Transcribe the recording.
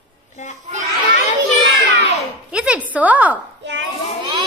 Is it so? Yes.